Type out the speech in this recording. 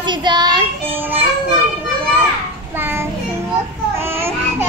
Season.